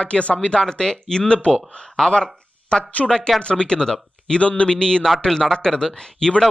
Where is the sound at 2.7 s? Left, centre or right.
Left.